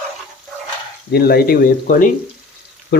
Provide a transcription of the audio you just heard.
దీన్ని లైట్గా వేపుకొని ఇప్పుడు.